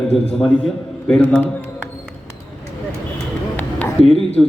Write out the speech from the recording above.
സമ്മാനിക്കുക. പേരെന്താണ്? പേര്?